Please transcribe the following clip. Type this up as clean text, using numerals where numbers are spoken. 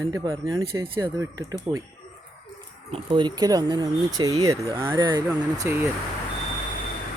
പറഞ്ഞാണ് ചേച്ചി അത് ഇട്ടിട്ട് പോയി. അപ്പോൾ ഒരിക്കലും അങ്ങനെ ഒന്നും ചെയ്യരുത്, ആരായാലും അങ്ങനെ ചെയ്യരുത്.